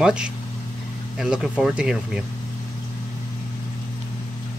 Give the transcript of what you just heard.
Much, and looking forward to hearing from you.